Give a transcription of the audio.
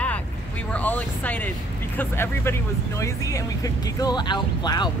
We were all excited because everybody was noisy and we could giggle out loud.